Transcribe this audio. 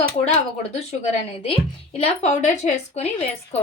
కూడా అవ్వకూడదు షుగర్ అనేది. ఇలా పౌడర్ చేసుకొని వేసుకోవాలి.